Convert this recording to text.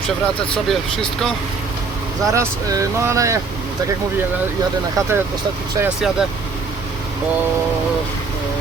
Przewracać sobie wszystko zaraz, no ale tak jak mówiłem, ja jadę na chatę, ostatni przejazd jadę, bo